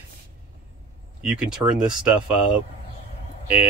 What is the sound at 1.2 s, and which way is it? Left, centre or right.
Speech, centre.